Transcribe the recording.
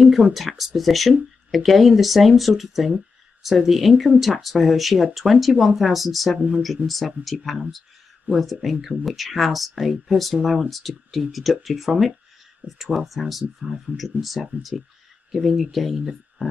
Income tax position, again the same sort of thing. So the income tax for her, she had £21,770 worth of income, which has a personal allowance to be deducted from it of 12,570, giving a gain of